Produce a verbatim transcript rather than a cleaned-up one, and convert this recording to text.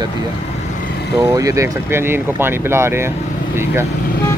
जाती है। तो ये देख सकते हैं जी, इनको पानी पिला रहे हैं, ठीक है।